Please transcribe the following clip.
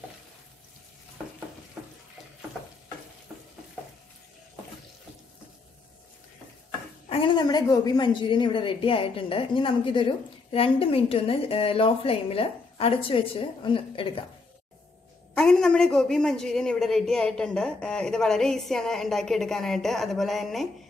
അങ്ങനെ നമ്മുടെ ഗോബി മഞ്ചൂരിയൻ ഇവിടെ റെഡി ആയിട്ടുണ്ട്. ഇനി നമുക്കിതൊരു 2 മിനിറ്റ് ഒന്ന് ലോ ഫ്ലെയിമിൽ അടച്ചു വെച്ച് ഒന്ന് എടുക്കാം. അങ്ങനെ നമ്മുടെ ഗോബി മഞ്ചൂരിയൻ ഇവിടെ റെഡി ആയിട്ടുണ്ട്. ഇത് വളരെ ഈസിയാണ് ഉണ്ടാക്കിയെടുക്കാനായിട്ട്. അതുപോലെ തന്നെ